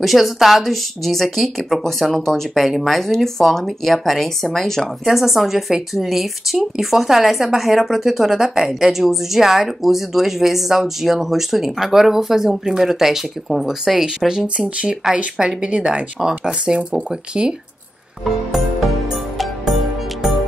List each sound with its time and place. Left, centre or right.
0.0 s a woman's voice: centre
5.0 s a woman's voice: centre; by 16.0 s right
16.2 s speech: centre
18.2 s music: centre